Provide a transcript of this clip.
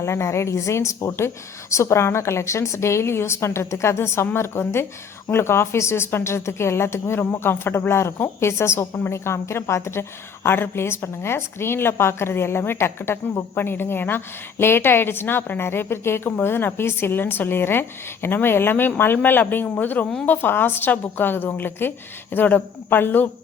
நல்லா நிறைய டிசைன்ஸ் போட்டு சூப்பரான collections. Daily use பண்ணுறதுக்கு, அதுவும் சம்மருக்கு வந்து உங்களுக்கு ஆஃபீஸ் யூஸ் பண்ணுறதுக்கு எல்லாத்துக்குமே ரொம்ப கம்ஃபர்டபுளாக இருக்கும். பீசஸ் ஓப்பன் பண்ணி காமிக்கிறேன், பார்த்துட்டு ஆர்டர் ப்ளேஸ் பண்ணுங்கள். ஸ்க்ரீனில் பார்க்குறது எல்லாமே டக்கு டக்குன்னு புக் பண்ணிவிடுங்க. ஏன்னா லேட் ஆகிடுச்சுன்னா அப்புறம் நிறைய பேர் கேட்கும்போது நான் பீஸ் இல்லைன்னு சொல்லிடுறேன். என்னமோ எல்லாமே மல்மல் அப்படிங்கும்போது ரொம்ப ஃபாஸ்ட்டாக புக் ஆகுது உங்களுக்கு. இதோட பல்லு.